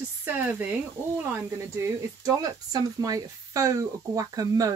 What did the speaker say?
Serving, all I'm going to do is dollop some of my faux guacamole.